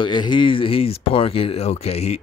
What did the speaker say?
He's parking. Okay,